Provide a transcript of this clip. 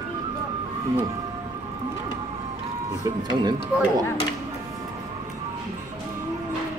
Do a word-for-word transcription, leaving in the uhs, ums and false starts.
Mm. You bit my tongue then.